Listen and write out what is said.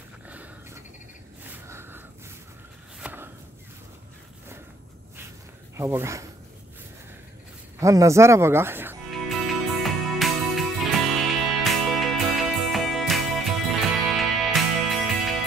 हा बघा, हा नजारा बघा.